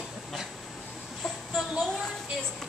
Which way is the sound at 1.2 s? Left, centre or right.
Centre.